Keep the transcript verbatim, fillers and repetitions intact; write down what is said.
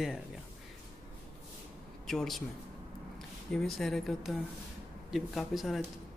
आ गया चोर्स में। ये भी शहर का होता है, ये भी काफ़ी सारा।